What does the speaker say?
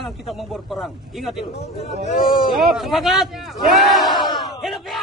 Kita mau berperang. Ingat itu. Siap. Sepakat? Siap. Hidup ya.